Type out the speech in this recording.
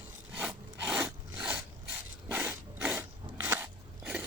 (no speech)